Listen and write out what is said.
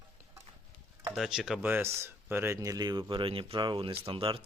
Датчик АБС передній лівий, передній правий, вони стандартні.